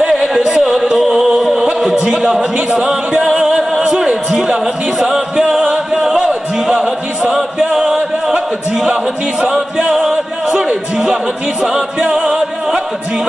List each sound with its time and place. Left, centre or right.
0.1 s a sound: centre
0.4 s music: centre
2.0 s a man's voice: centre
2.5 s a capella: right
3.3 s music: centre
9.4 s a capella: centre
11.6 s music: centre